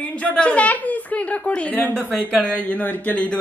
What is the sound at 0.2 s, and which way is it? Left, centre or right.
A woman's voice, left.